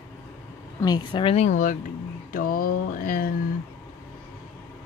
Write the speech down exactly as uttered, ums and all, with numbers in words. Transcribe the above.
Makes everything look dull and